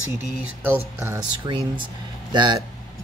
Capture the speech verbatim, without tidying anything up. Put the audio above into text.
C D L, uh, screens that